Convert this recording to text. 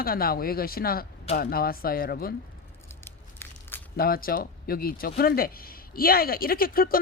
나오고 여기가 신화가 나왔어요, 여러분. 나왔죠? 여기 있죠. 그런데 이 아이가 이렇게 클 건.